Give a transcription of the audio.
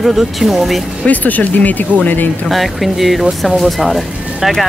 Prodotti nuovi. Questo c'è il dimeticone dentro. Quindi lo possiamo posare. Raga,